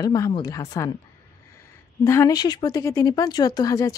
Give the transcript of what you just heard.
মাহমুদুল হাসান। ধানের শীষ প্রতীকে তিনি পান ৭৪,০০০।